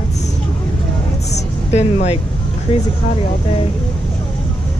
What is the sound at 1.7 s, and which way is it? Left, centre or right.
Speech, left.